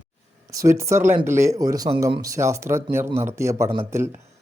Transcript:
സ്വിറ്റ്സർലൻഡിലെ ഒരു സംഘം ശാസ്ത്രജ്ഞർ നടത്തിയ പഠനത്തിൽ.